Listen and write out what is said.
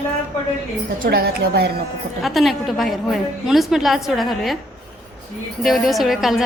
तर चुडा घातल्यावर बाहेर नको कुठं. आता नाही कुठं बाहेर. होय, म्हणूनच म्हटलं आज चुडा घालूया. देवदेव सगळे काल.